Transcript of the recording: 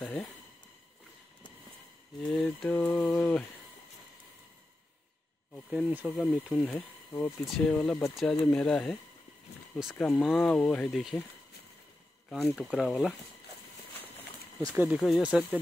है। ये तो ओकेंसो का मिथुन है। वो पीछे वाला बच्चा जो मेरा है उसका माँ वो है, देखिए कान टुकड़ा वाला। उसका देखो ये साइड का।